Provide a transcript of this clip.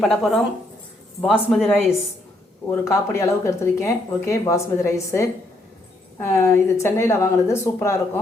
பண்ண போகிறோம் பாஸ்மதி ரைஸ் ஒரு காப்படி அளவுக்கு எடுத்திருக்கேன். ஓகே, பாஸ்மதி ரைஸு இது சென்னையில் வாங்கினது, சூப்பராக இருக்கும்.